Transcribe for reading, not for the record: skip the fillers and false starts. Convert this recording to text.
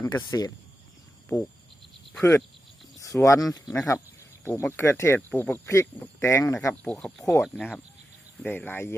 เกษตร ปลูก พืช สวนนะครับ ปลูกมะเขือเทศ ปลูกบักพริกบักแตงนะครับ ปลูกข้าวโพดนะครับ ได้หลาย